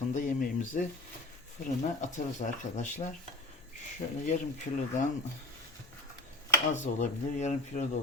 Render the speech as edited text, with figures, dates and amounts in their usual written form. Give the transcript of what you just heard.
Yemeğimizi fırına atarız arkadaşlar. Şöyle yarım kilodan az olabilir, yarım kilo da.